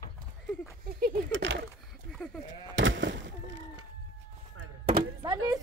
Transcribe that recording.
بله.